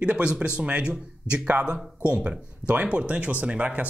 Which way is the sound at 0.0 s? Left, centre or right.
Right.